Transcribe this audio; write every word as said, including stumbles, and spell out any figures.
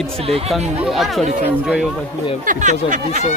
They come actually to enjoy over here because of this.